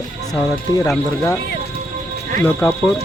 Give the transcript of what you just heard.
Savadatti, Ramdurg, Lokapur.